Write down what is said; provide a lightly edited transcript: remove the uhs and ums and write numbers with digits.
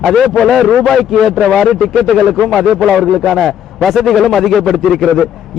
அதே போல ரூபாய்க்கு ஏற்றவாறு டிக்கெட்டுகளுக்கும் அதே போல அவர்களுக்கான வசதிகளும் அதிகப்படுத்தியிருக்கிறது.